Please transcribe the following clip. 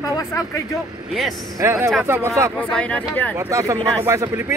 What's up kay Joe? Yes. Ayan, what's up, what's up? Kababayan natin dyan. What's up sa mga kababayan sa Pilipinas?